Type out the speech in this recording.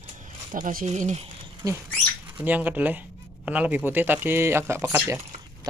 Kita kasih ini. Nih, ini yang kedelai karena lebih putih, tadi agak pekat ya. Kita